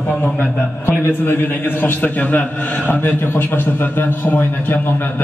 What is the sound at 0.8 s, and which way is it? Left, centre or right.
A man's voice, left.